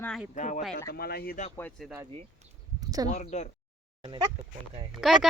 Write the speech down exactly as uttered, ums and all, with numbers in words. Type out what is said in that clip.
आहेत खुरपायला. गावात आता मला हे दाखवायचंय दाजी. चला. बॉर्डर नाही तिथं कोण काय हे. काय काय?